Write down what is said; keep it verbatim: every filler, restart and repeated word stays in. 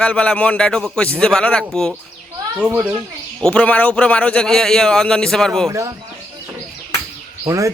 সকালবেলা মনটা একটু কইছি যে ভালো রাখবো। উপরে মারো, উপরে মারো, যে ইয়ে- ইয়ে অঞ্জন নিচে মারবো।